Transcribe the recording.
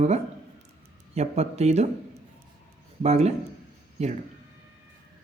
ಇವಾಗ 75 ಬಾಗಿಲೆ 2.